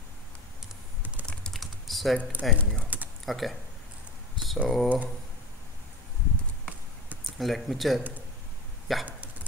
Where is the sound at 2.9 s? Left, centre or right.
Right.